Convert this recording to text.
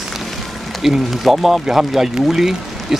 Im Sommer, wir haben ja Juli, ist